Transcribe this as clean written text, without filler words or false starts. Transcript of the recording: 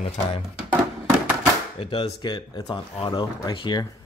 The time. It does get, it's on auto right here.